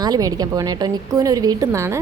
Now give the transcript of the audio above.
പാല് മേടിക്കാൻ പോകണം കേട്ടോ. നിക്കുവിന് ഒരു വീട്ടിൽ നിന്നാണ്.